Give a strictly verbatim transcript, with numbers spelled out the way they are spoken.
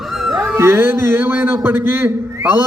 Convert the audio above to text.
ఏది ఏమైనప్పటికీ అలా.